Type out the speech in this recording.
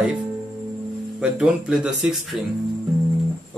But don't play the sixth string.